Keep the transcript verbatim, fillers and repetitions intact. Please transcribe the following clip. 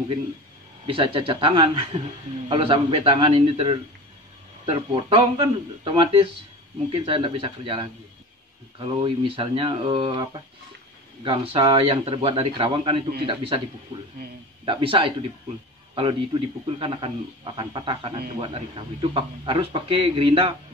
Mungkin bisa cacat tangan. Hmm. Kalau sampai tangan ini ter, terpotong kan otomatis mungkin saya tidak bisa kerja lagi. Kalau misalnya eh, apa gangsa yang terbuat dari kerawang kan itu Hmm. tidak bisa dipukul. Hmm. Tidak bisa itu dipukul. Kalau di itu dipukul kan akan akan patah karena Hmm. terbuat dari kerawang. Itu pak, harus pakai gerinda.